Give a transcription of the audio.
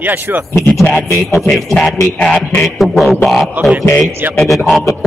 Yeah, sure. Can you tag me? Okay, tag me at Hank the Robot, okay? Yep. And then on the